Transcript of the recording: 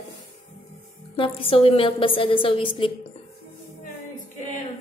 ما في سوي milk بس هذا سوي sleep.